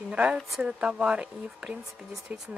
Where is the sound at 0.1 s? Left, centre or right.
Right.